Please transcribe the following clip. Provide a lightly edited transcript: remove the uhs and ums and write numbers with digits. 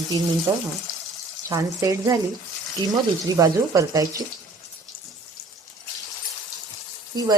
3 मिनटं छान सेट झाली की मग दुसरी बाजू परतायची. ही.